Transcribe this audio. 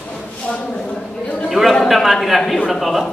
एउटा खुट्टा माथि राख्ने, एउटा तल।